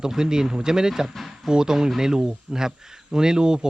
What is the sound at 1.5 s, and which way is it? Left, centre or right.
Speech, right.